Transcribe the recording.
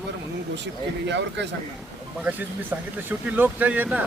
म्हणून घोषित केले, यावर काय सांगणार? मगाशीच मी सांगितलं, शेवटी लोकशाही आहे ना.